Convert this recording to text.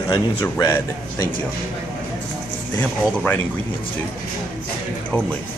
Onions are red. Thank you. They have all the right ingredients, dude. Totally.